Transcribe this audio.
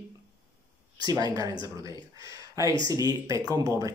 Si va in carenza proteica. ALCD pecca un po' perché